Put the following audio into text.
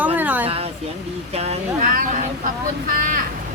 ให้หน่อย เสียงดีจัง ขอบคุณค่ะ